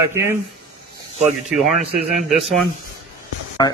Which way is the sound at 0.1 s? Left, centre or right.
Centre.